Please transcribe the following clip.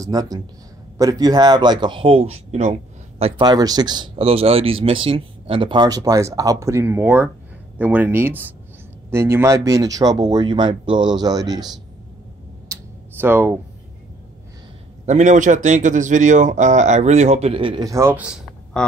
Nothing. But if you have like a whole, you know, like 5 or 6 of those LEDs missing and the power supply is outputting more than what it needs, then you might be in trouble where you might blow those LEDs. So let me know what y'all think of this video. I really hope it helps.